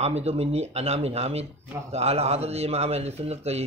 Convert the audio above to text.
हामिद मिन्नी अना मिन हामिद। तो आला हज़रत इमाम अहले सुन्नत का।